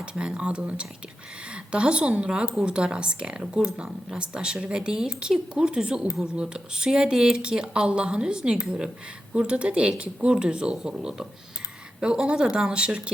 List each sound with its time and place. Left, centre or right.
0.0 s speech: centre